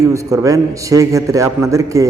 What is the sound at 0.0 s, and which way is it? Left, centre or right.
A man's voice, centre.